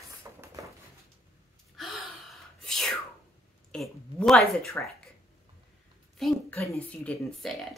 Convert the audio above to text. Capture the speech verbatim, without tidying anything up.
Phew, it was a trick. Thank goodness you didn't say it.